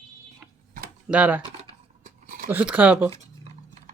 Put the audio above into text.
দাঁড়া, ওষুধ খাওয়াবো।